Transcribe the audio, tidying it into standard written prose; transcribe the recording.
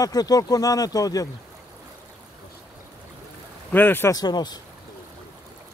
Dakle, toliko naneto odjedno. Gledaj šta sve nosi.